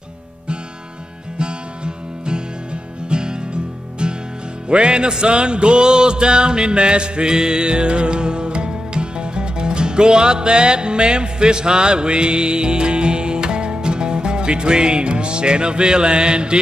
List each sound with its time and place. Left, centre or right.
1.4 s music: right